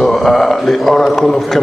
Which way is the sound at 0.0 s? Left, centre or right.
Centre.